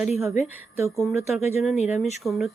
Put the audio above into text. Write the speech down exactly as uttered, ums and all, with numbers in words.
হবে। তো কুমড়োর তরকারির জন্য নিরামিষ কুমড়োর।